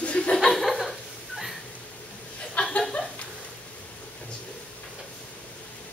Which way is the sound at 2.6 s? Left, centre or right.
Left.